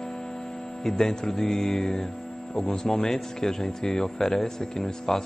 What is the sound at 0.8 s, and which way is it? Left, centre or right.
A man's voice, centre.